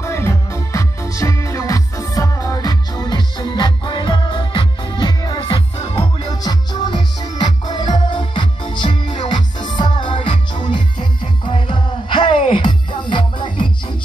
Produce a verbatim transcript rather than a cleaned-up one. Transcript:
快乐，七六五四三二一，祝你圣诞快乐！一二三四五六七，祝你新年快乐！七六五四三二一，祝你天天快乐！嘿，让我们来一起。